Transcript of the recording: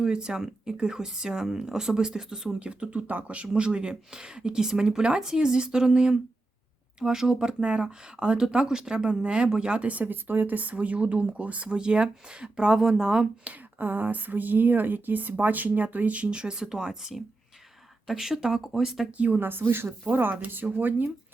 Якихось особистих стосунків, то тут також можливі якісь маніпуляції зі сторони вашого партнера, але тут також треба не боятися відстояти свою думку, своє право на свої якісь бачення тої чи іншої ситуації. Так що так, ось такі у нас вийшли поради сьогодні.